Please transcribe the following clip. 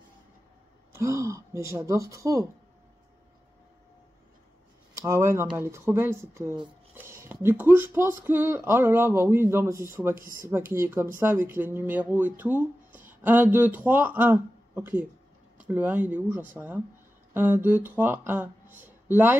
Oh, mais j'adore trop. Ah ouais, non, mais elle est trop belle, cette... Du coup, je pense que... Oh là là, bah oui, non, mais il faut se maquiller comme ça, avec les numéros et tout. 1, 2, 3, 1. Ok. Le 1, il est où? J'en sais rien. 1, 2, 3, 1. Live.